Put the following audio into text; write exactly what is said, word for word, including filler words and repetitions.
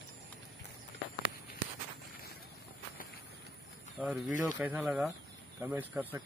और वीडियो कैसा लगा कमेंट्स कर सकते।